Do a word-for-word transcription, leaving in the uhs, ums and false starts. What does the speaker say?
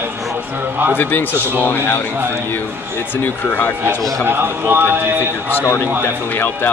With it being such a long outing for you, it's a new career high for you as well coming from the bullpen. Do you think your starting definitely helped out?